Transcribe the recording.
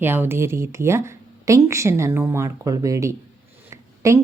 ಯಾವುದೇ ರೀತಿಯ ಟೆನ್ಷನನ್ನು ಮಾಡಿಕೊಳ್ಬೇಡಿ.